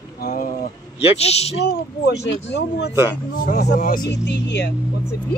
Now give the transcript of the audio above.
Це Якщо Слово Боже, в ньому оцей новий заповіт і є. Оце.